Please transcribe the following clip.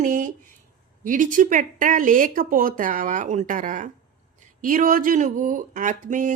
ఇడిచిపెట్టలేకపోతావా ఉంటారా? ఈరోజు నువ్వు ఆత్మీయ.